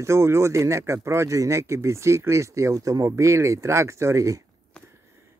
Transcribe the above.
Tu ljudi nekad prođu i neki biciklisti, automobili, traktori.